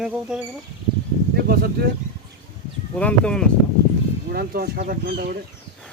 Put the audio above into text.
কবুতর এগুলো? এই বছর দুয়েক। উড়ান কেমন আছে? উড়ান তো 7-8 ঘন্টা করে।